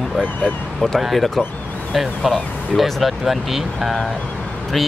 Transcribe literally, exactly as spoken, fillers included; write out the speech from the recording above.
At, at what time? Uh, eight o'clock. Eight o'clock. Eight o'clock twenty. Uh, three.